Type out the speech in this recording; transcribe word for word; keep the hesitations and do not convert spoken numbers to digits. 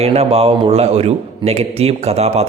ഭാവമുള്ള ഒരു നെഗറ്റീവ് കഥാപാത്രം.